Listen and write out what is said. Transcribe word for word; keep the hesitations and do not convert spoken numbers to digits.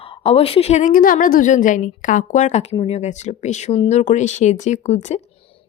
অবশ্য সেদিন কিন্তু আমরা দুজন যাইনি, কাকু আর কাকিমুনিও গেছিলো। বেশ সুন্দর করে সেজে গুজে।